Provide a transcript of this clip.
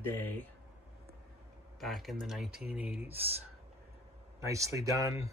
Day back in the 1980s. Nicely done.